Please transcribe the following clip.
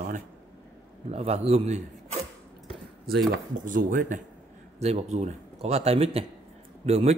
Nó này, nó đã vàng ươm rồi này. Dây bọc dù hết này, dây bọc dù này, có cả tay mic này, đường mic.